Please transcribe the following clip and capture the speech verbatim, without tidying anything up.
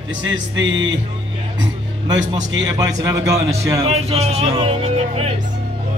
This is the most mosquito bites I've ever got in a show, that's for sure.